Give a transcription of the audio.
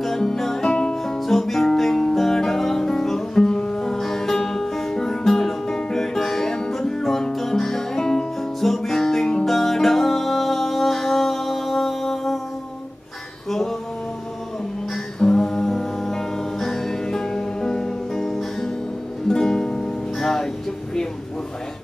Cần anh, dẫu biết tình ta đã không thành. Hãy nói lòng cuộc đời này em vẫn luôn cần anh, dẫu biết tình ta đã không thành. Rồi, chúc Khiêm vui khỏe.